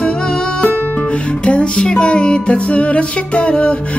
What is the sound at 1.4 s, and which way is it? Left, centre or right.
Music, left.